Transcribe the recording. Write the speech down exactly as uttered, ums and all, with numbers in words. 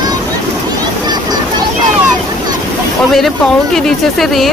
और मेरे पाँव के नीचे से रेत।